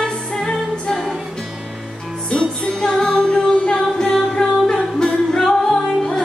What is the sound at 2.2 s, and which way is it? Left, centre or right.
Music, left.